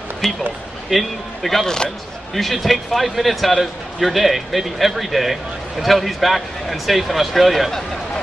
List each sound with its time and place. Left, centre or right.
0.2 s speech: centre